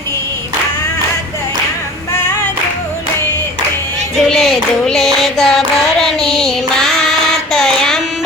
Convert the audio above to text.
માત અંબા ઝૂલે છે. ઝૂલે ઝૂલે ગબ્બરની માત.